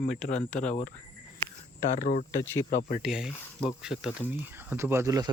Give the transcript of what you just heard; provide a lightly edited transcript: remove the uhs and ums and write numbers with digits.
Metre अंतरावर टार road touch ही property आहे. बघू शकता तुम्ही आजूबाजूला.